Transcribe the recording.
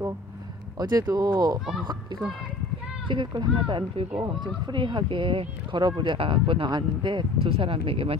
어제도 이거 찍을 걸 하나도 안 들고 좀 프리하게 걸어보려고 나왔는데 두 사람에게만.